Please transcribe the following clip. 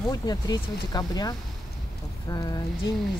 Сегодня, 3 декабря, в День